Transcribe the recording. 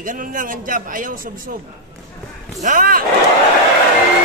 Ganun lang ang jab, ayaw subsob. Na!